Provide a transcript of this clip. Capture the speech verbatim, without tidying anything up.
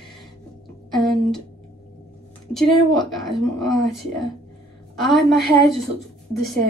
And do you know what, guys? I'm not gonna lie to you. I my hair just looks the same.